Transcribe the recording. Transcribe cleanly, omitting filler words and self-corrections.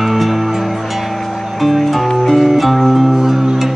(no speech)